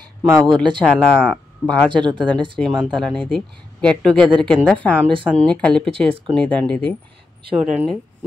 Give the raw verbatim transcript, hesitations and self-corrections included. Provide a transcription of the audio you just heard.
మా ఊర్లో చాలా బాగా జరుగుతుందండి శ్రీమంతాలు అనేది. గెట్ టుగెదర్ కింద ఫ్యామిలీస్ అన్నీ కలిపి చేసుకునేదండి ఇది. చూడండి.